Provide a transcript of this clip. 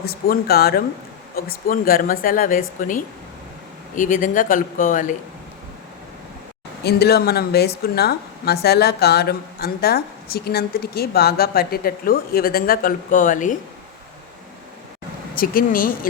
ఒక స్పూన్ కారం, ఒక స్పూన్ గరం మసాలా వేసుకుని ఈ విధంగా కలుపుకోవాలి. ఇందులో మనం వేసుకున్న మసాలా, కారం అంతా చికెన్ అంతటికి బాగా పట్టేటట్లు ఈ విధంగా కలుపుకోవాలి. చికెన్ని.